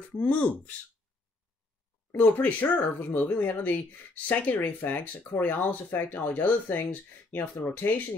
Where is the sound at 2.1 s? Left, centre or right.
Left.